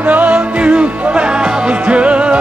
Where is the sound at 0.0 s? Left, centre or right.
Right.